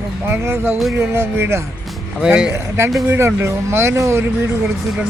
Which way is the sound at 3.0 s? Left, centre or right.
Right.